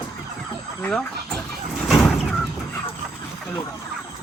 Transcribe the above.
Ano? Hello.